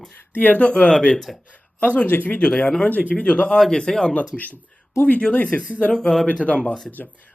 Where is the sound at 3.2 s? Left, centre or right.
Left.